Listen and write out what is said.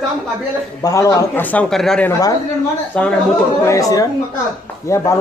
Bá halo asaun karidade iha ne'ebá. Asaun hamutuk ho kolega sira. Ya, balu.